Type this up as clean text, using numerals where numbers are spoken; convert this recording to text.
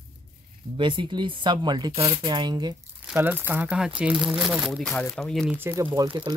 Basically सब multi colour पे आएंगे। कलर्स कहाँ कहाँ चेंज होंगे मैं वो दिखा देता हूँ। ये नीचे के बॉल के कलर।